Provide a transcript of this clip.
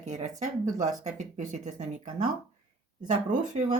Такий рецепт, будь ласка, підписуйтесь на мій канал. Запрошую вас.